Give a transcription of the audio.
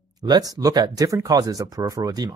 Let's look at different causes of peripheral edema.